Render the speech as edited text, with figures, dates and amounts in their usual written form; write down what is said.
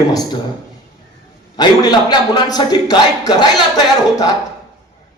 मास्तर, आई वडील आपल्या मुलांसाठी काय करायला तयार होतात.